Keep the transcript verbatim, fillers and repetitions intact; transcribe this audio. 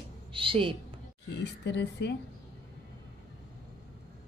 Shape इस तरह से।